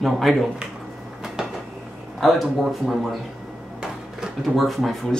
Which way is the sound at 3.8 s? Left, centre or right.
Centre.